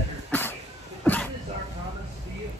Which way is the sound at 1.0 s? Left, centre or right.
Centre.